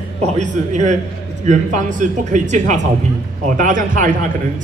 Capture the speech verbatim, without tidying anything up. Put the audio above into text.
不好意思，因为园方是不可以践踏草皮哦，大家这样踏一踏，可能。